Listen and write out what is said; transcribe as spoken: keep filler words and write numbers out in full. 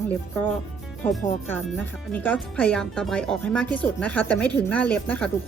เล็บก็พอๆกันนะคะ อันนี้ก็พยายามตะไบออกให้มากที่สุดนะคะ แต่ไม่ถึงหน้าเล็บนะคะทุก